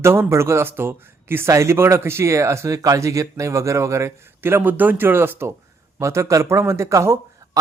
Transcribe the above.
मुद्दाहून भडकत असतो की सायली बघणं कशी आहे, असं काळजी घेत नाही वगैरे वगैरे, तिला मुद्दाहून चिडवत असतो. मात्र कल्पना म्हणते, का हो?